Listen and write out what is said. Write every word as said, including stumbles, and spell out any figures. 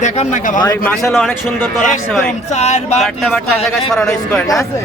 দেখান না কা ভাই মাশাআল্লাহ অনেক সুন্দর তোলা আসছে ভাই। একদম চার বার চারটা বার চার জায়গায় সরানো স্কয়ার না?